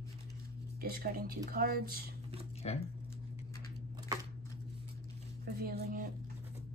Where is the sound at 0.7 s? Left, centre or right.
Right.